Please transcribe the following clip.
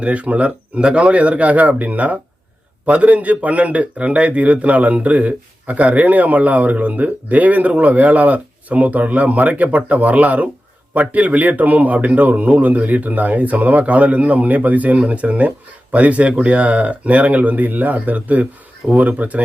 தினேஷ் மலர். இந்த காணொலி எதற்காக அப்படின்னா, 15/12/2024 அன்று அக்கா ரேணுகா மல்லா அவர்கள் வந்து தேவேந்திரகுல வேளாளர் சமூகத்தோட மறைக்கப்பட்ட வரலாறும் பட்டியல் வெளியேற்றமும் அப்படின்ற ஒரு நூல் வந்து வெளியிட்டிருந்தாங்க. இது சம்மந்தமாக காணொலி வந்து நான் முன்னே பதிவு செய்யணும்னு நினச்சிருந்தேன். பதிவு செய்யக்கூடிய நேரங்கள் வந்து இல்லை. அடுத்தடுத்து ஒவ்வொரு பிரச்சனை.